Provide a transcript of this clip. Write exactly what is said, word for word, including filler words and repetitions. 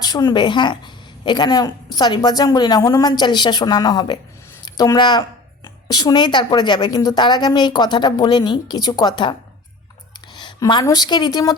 শুনবে। হ্যাঁ, এখানে সরি বজরংবলী না, হনুমান চালিসা শোনানো হবে, তোমরা শুনেই তারপরে যাবে। কিন্তু তার আগে আমি এই কথাটা বলে নিই কিছু কথা। মানুষকে রীতিমতো।